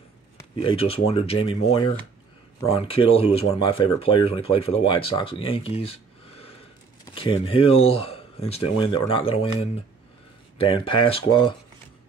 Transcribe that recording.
The ageless wonder Jamie Moyer. Ron Kittle, who was one of my favorite players when he played for the White Sox and Yankees. Ken Hill, instant win that we're not going to win. Dan Pasqua.